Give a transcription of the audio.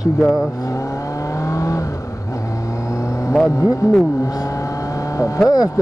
You guys, my good news, I passed.